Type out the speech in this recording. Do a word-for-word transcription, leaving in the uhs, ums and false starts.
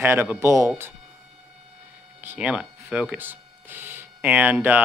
Head of a bolt. Come on, focus. And uh,